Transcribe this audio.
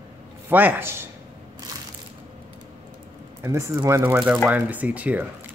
Flash! And this is one of the ones I wanted to see too.